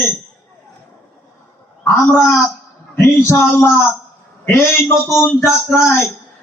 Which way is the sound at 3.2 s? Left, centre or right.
Left.